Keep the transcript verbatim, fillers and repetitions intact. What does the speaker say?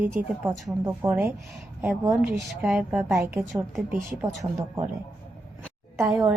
যেতে পছন্দ করে এবং রিক্সায় বা বাইকে চড়তে বেশি পছন্দ করে। তাই।